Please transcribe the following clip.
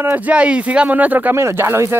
Ya y sigamos nuestro camino. Ya lo hice.